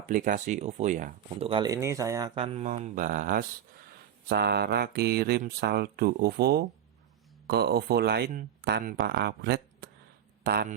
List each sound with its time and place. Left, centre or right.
0.1 s speech: right